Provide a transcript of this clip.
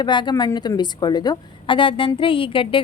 ಭಾಗ ಮಣ್ಣು ತುಂಬಿಸಿಕೊಳ್ಳುವುದು. ಅದಾದ ನಂತರ ಈ ಗಡ್ಡೆ.